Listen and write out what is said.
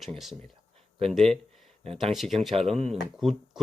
요청했습니다. 그런데 당시 경찰은